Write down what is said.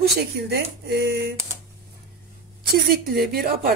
Bu şekilde çizikli bir aparat.